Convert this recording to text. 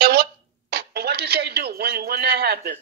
And what did they do when that happened?